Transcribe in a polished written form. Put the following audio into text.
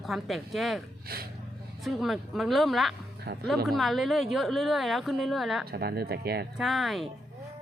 ความแตกแยก ซึ่งมันเริ่มละ ครับ เริ่มขึ้นมาเรื่อยๆเยอะเรื่อยๆแล้วขึ้นเรื่อยๆแล้ว ชาวบ้านเริ่มแตกแยก ใช่